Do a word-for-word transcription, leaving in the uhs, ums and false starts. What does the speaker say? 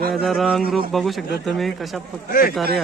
याचा रंग रूप बघू शकता तुम्ही कशा प्रकारे.